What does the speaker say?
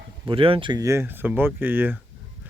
Бур'янчик є, собаки є.